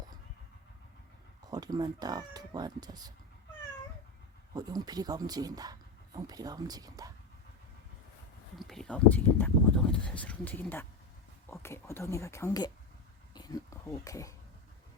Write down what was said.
거리만 딱 두고 앉아서. 용필이가 움직인다. 용필이가 움직인다. 용필이가 움직인다. 호동이도 슬슬 움직인다. 오케이. 호동이가 경계. 오케이.